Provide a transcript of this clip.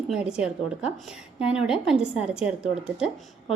മേടി ചേർത്ത് കൊടുക്കാം. ഞാനിവിടെ പഞ്ചസാര ചേർത്ത് കൊടുത്തിട്ട്.